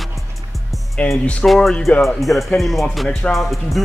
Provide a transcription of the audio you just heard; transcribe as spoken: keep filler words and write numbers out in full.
And you score, you get a, you get a penny, move on to the next round. If you do